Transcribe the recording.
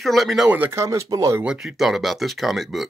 Sure, let me know in the comments below what you thought about this comic book.